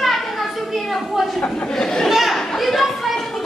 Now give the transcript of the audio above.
Она все время хочет. И нас своими.